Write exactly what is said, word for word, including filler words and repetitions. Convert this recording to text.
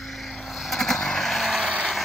(no speech)